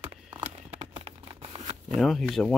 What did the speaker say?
You know, he's a